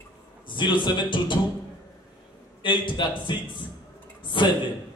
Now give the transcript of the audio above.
0722 836 7.